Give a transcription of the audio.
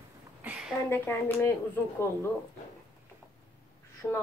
Ben de kendime uzun kollu şunu.